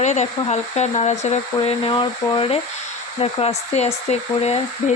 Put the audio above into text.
দেখো হালকা নাড়াচাড়া করে নেওয়ার পরে দেখো আস্তে আস্তে করে।